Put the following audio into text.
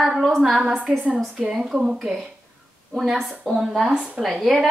Nada más que se nos queden como que unas ondas playeras.